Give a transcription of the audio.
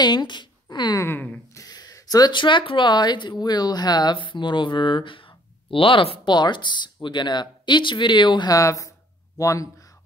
So the track ride will have, moreover, a lot of parts. We're gonna each video have one.